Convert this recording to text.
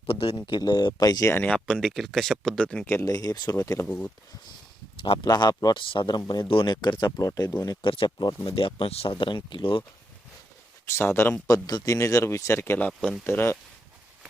पद्धतीने केलं पाहिजे आणि आपण देखील कशा पद्धतीने केलं हे सुरुवातीला बघू. आपला हा प्लॉट साधारणपणे 2 एकरचा प्लॉट आहे. 2 एकरच्या प्लॉटमध्ये आपण साधारण पद्धतीने जर विचार केला आपण तर.